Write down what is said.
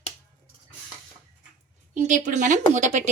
ఇంకా ఇప్పుడు మనం మూత పెట్టి.